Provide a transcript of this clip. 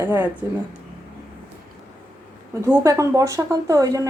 দেখা যাচ্ছে না। ধূপ এখন বর্ষাকাল তো, ওই জন্য।